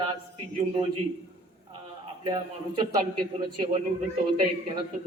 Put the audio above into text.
आज 30 जून रोजी आपल्या महाबळेश्वर तालुक्यातून सेवानिवृत्त होत आहेत, त्यांना सुद्धा.